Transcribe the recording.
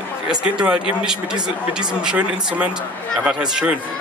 Es geht nur halt eben nicht mit diesem schönen Instrument. Ja, was heißt schön?